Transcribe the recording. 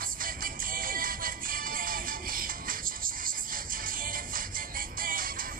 Más fuerte que el aguardiente. Mucho chucha es lo que quiere fuertemente.